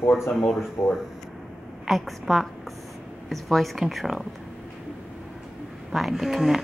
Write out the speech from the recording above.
Forza Motorsport. Xbox is voice controlled by the Kinect.